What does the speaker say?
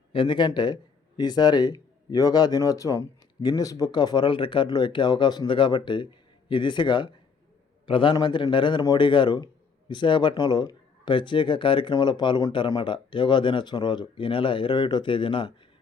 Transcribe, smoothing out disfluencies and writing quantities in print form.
ఎందుకంటే ఈసారి యోగా దినోత్సవం Guinness book of world రికార్డులో ఎక్కే అవకాశం ఉంది కాబట్టి ఈ దిశగా ప్రధానమంత్రి నరేంద్ర మోడీ గారు విశాఖపట్నంలో ప్రత్యేక కార్యక్రమంలో పాల్గొంటారన్నమాట. యోగా దినోత్సవం రోజు ఈ నెల 21వ తేదీన.